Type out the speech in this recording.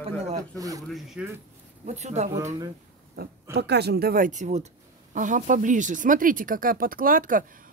Поняла. Это все верблюжий шерсть. Вот сюда вот. Покажем, давайте вот. Ага, поближе. Смотрите, какая подкладка.